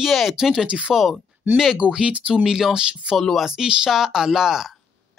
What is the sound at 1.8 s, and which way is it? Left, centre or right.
Speech, right.